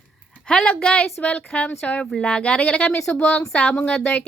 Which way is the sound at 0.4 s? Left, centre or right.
Centre.